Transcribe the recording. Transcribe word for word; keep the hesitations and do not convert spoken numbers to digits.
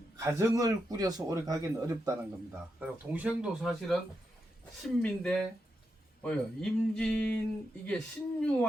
가정을 꾸려서 오래 가기는 어렵다는 겁니다. 그리고 동생도 사실은 신민대 뭐요 임진 이게 신유와.